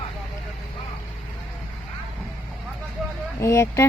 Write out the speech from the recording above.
এই একটা।